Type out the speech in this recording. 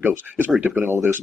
Ghost. It's very difficult in all of this.